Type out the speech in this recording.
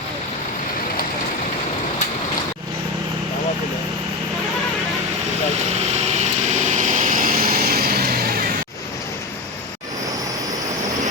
(no speech)